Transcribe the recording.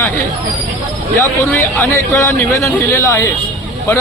आहे. यापूर्वी अनेक वेळा निवेदन दिलेलं आहे.